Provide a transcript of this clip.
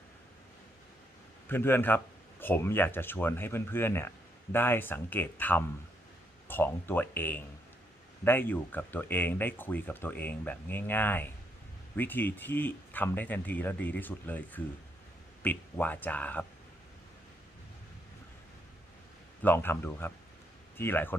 เพื่อนๆครับ ผมอยากจะชวนให้เพื่อนๆเนี่ยได้สังเกตธรรม ของตัวเอง ได้อยู่กับตัวเองได้คุยกับตัวเองแบบง่าย ๆ วิธีที่ทำได้ทันทีแล้วดีที่สุดเลยคือ ปิดวาจาครับ ลองทำดูครับ ที่หลายคน